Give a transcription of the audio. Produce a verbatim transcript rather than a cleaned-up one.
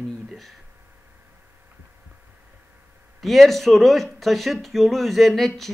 Diğer soru, taşıt yolu üzerine